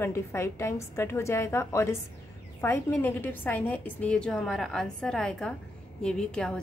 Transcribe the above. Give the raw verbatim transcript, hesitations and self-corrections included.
Twenty five times cut हो जाएगा और इस फाइव में नेगेटिव साइन है, इसलिए जो हमारा आंसर आएगा ये भी क्या हो।